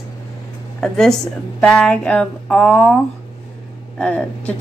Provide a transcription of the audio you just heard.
This bag of all